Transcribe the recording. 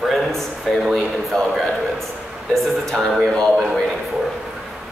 Friends, family, and fellow graduates, this is the time we have all been waiting for.